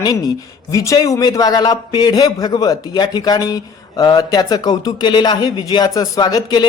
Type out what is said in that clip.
राणेंनी विजयी उमेदवाराला पेढे भरवत या ठिकाणी त्याचं कौतुक केलेलं आहे, विजयाचं स्वागत केले.